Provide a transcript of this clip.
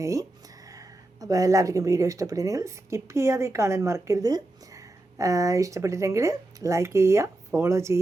അപ്പോൾ എല്ലാവർക്കും വീഡിയോ ഇഷ്ടപ്പെട്ടിട്ടുണ്ടെങ്കിൽ സ്കിപ്പ് ചെയ്യാതെ കാണാൻ മറക്കരുത്. ഇഷ്ടപ്പെട്ടിട്ടുണ്ടെങ്കിൽ ലൈക്ക് ചെയ്യുക, ഫോളോ ചെയ്യുക.